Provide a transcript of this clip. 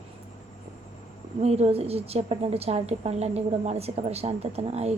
మీరు చేపట్టిన చారిటీ పనులన్నీ కూడా మానసిక ప్రశాంతతను.